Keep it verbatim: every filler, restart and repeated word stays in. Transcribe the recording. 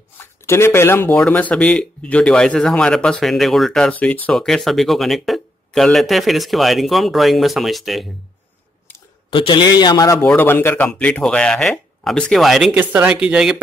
चलिए पहले हम बोर्ड में सभी जो डिवाइसेस हैं हमारे पास, fan regulator, switch, socket, सभी को कनेक्ट कर लेते हैं, फिर इसकी वायरिंग को हम ड्राइंग में समझते हैं। तो चलिए ये हमारा बोर्ड बनकर कंप्लीट हो गया है। अब इसकी वायरिंग किस तरह की जाएगी।